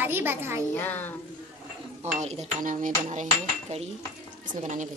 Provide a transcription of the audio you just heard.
बधाइयाँ। और इधर खाना में बना रहे हैं कढ़ी, इसमें बनाने।